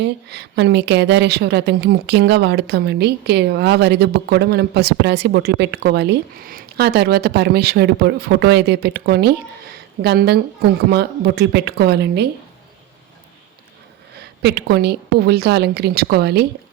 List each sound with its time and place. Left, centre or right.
0.0 s a woman's voice: right
14.4 s a woman's voice: right